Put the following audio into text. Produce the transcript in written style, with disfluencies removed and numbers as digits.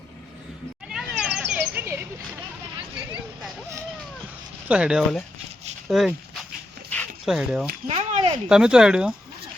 ચો હેડે આવો લે? એ ચો હેડે આવો તમે? ચો હેડ્યો?